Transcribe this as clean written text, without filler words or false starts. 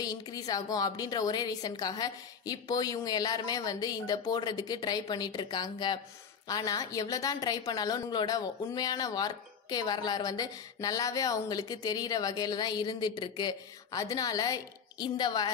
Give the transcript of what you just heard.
Increase ஆகும் அப்படின்ற ஒரே ரீசனுக்காக இப்போ இவங்க எல்லாருமே வந்து இந்த போடுறதுக்கு ட்ரை பண்ணிட்டு இருக்காங்க. ஆனால் எவ்வளோதான் ட்ரை பண்ணாலும் உங்களோட உண்மையான வாழ்க்கை வரலாறு வந்து நல்லாவே அவங்களுக்கு தெரிகிற வகையில தான் இருந்துட்டு இருக்கு. அதனால இந்த